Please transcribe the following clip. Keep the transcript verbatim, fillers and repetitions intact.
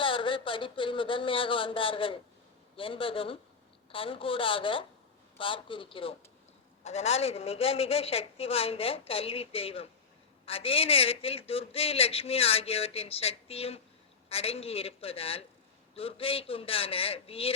அவர்கள் படிப்பில் முதன்மையாக வந்தார்கள் என்பதும் கண்கூடாக பார்த்திருக்கிறோம். அதனால் இது மிக மிக சக்தி வாய்ந்த கல்வி தெய்வம். அதே நேரத்தில் துர்க்கை, லக்ஷ்மி ஆகியவற்றின் சக்தியும் அடங்கி இருப்பதால் துர்க்கைக்குண்டான வீர.